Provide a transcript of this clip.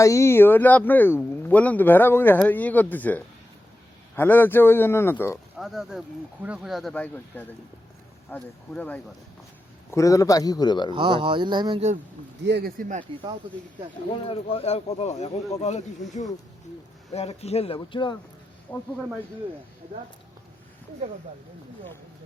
ওইটা আপনি বললাম তো ভেড়া বকরি ইয়ে করতেছে, হালে যাচ্ছে ওই জন্য না তো। আচ্ছা আচ্ছা, খুঁড়ে খুঁড়ে আদে বাই করতে আদে আদে খুঁড়ে বাই করে। খুঁড়ে তাহলে পাখি খুঁড়ে পারবে। হ্যাঁ হ্যাঁ, এলে আমি দিয়ে গেছি মাটি, তাও তো দেখি। এখন আর কথা নয়, এখন কথা হলো কি শুনছু, একটা কিসের বুঝছো না, অল্প করে মাটি দিবে।